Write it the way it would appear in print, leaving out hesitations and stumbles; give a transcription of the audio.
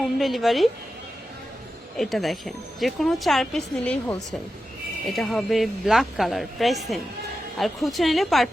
Home delivery. এটা দেখেন, যে কোনো 4 পিস নিলেই হোলসেল। এটা হবে black colour, price same. আর খুচরা নিলে পার।